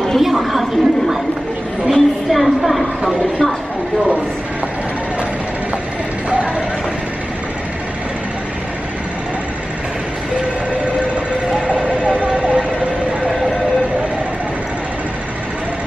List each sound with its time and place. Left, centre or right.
0.2 s a woman's voice: centre
12.0 s vehicle: right